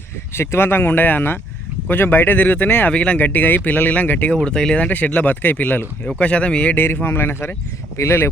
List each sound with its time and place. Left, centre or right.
0.3 s speech: left
2.9 s speech: centre
3.2 s speech: left
4.4 s speech: centre
4.9 s speech: left
6.1 s speech: centre
6.7 s speech: left